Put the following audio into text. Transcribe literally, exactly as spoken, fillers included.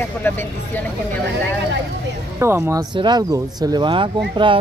Por las bendiciones que me ha mandado. Vamos a hacer algo, se le van a comprar.